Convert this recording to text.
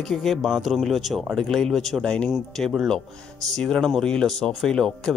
ഇടയ്ക്കൊക്കെ ബാത്റൂമിൽ വെച്ചോ അടുക്കളയിൽ വെച്ചോ ഡൈനിങ് ടേബിളിലോ സ്വീകരണ മുറിയിലോ സോഫയിലോ ഒക്കെ.